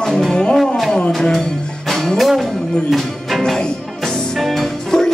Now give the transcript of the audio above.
Long and lonely nights. For